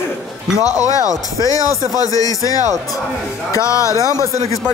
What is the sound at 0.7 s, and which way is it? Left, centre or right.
Speech, left.